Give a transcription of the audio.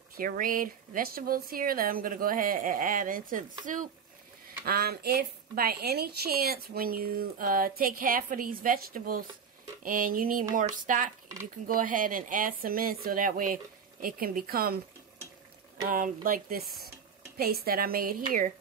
Pureed vegetables here that I'm going to go ahead and add into the soup. If by any chance when you take half of these vegetables and you need more stock, you can go ahead and add some in so that way it can become like this paste that I made here.